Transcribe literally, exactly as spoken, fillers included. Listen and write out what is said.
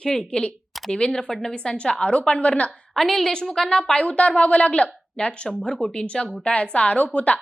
खेळी केली. देवेंद्र फडणवीसांच्या आरोपांवरनं अनिल देशमुखांना पायउतार व्हावं लागलं. यात शंभर कोटींच्या घोटाळ्याचा आरोप होता.